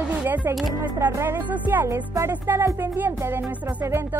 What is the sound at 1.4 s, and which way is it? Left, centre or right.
Speech, right.